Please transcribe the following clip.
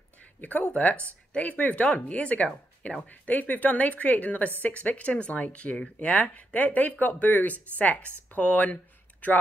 Your coverts, they've moved on years ago. You know, they've moved on. They've created another 6 victims like you, yeah? They've got booze, sex, porn,